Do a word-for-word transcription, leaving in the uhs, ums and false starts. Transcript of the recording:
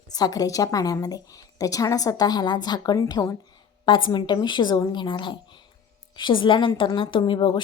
साखरेच्या पाण्यामध्ये. तर छान असं आता ह्याला झाकण ठेवून पाच मिनटं मी शिजवून घेणार आहे. शिजल्यानंतर ना तुम्ही बघू.